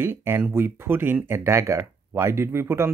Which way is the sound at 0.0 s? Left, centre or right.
Right.